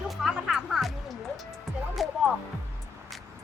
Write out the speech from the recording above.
ลูกค้ามาถามหาอยู่หนูเดี๋ยวต้องโทรบอก